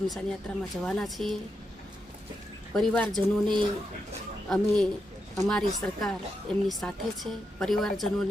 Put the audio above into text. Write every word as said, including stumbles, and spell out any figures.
સ્મશાન યાત્રામાં જવાના છીએ. પરિવારજનોને અમે, અમારી સરકાર એમની સાથે છે. પરિવારજનોને.